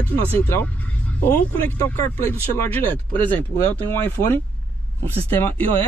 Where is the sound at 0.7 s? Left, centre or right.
Left.